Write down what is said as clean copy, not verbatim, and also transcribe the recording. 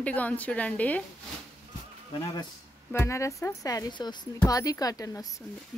ఉంది చూడండి. బనారస్. బనారస్ శారీస్ వస్తుంది, ఖాదీ కాటన్ వస్తుంది.